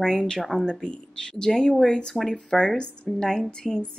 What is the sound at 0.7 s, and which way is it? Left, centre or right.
Speech, left.